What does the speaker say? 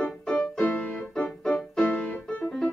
(no speech)